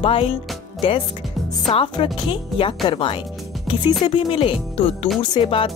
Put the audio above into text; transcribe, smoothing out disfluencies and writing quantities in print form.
Mobile, desk साफ रखें या करवाएं। किसी से भी मिलें तो दूर से बात।